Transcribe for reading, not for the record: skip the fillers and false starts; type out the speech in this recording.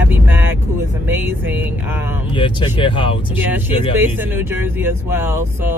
Abby Mack, who is amazing. Yeah, check her out. Yeah, she's based in New Jersey as well. So.